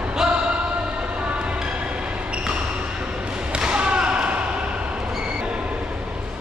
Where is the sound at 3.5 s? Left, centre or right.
Right.